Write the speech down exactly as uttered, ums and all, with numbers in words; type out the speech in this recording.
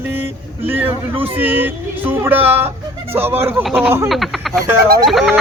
Lucy, Shubhra, সবার।